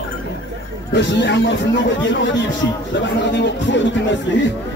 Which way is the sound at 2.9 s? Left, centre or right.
Left.